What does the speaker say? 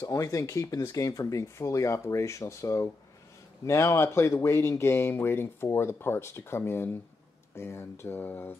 The only thing keeping this game from being fully operational. So now I play the waiting game, waiting for the parts to come in, and